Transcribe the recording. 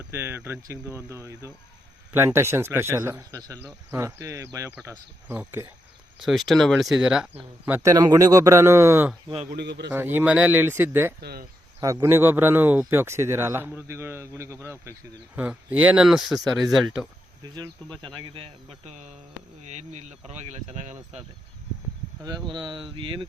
ಮತ್ತು ಡ್ರಂಚಿಂಗ್ದು ಒಂದು ಇದು. Plantation special. Special ಮತ್ತು ಬಯೋಪಟಾಸು. ಓಕೆ, ಸೊ ಇಷ್ಟನ್ನು ಬಳಸಿದ್ದೀರಾ. ಮತ್ತೆ ನಮ್ಮ ಗುಣಿಗೊಬ್ಬರನು ಗುಣಿಗೊಬ್ಬರ. ಈ ಮನೆಯಲ್ಲಿ ಇಳಿಸಿದ್ದೆ. ಆ ಗುಣಿಗೊಬ್ಬರನು ಉಪಯೋಗಿಸಿದ್ದೀರಲ್ಲ? ಸಮೃದ್ಧಿ ಗುಣಿಗೊಬ್ಬರ ಉಪಯೋಗಿಸಿದ್ದೀನಿ. ಹಾಂ, ಏನು ಅನ್ನಿಸ್ತು sir result? Result ತುಂಬ ಚೆನ್ನಾಗಿದೆ. ಬಟ್ ಏನಿಲ್ಲ, ಪರವಾಗಿಲ್ಲ, ಚೆನ್ನಾಗಿ ಅನ್ನಿಸ್ತಾ ಇದೆ. ಅದೇ ಏನು.